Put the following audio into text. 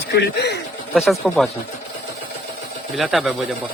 Та зараз побачимо. Біля тебе, Бодя, бах.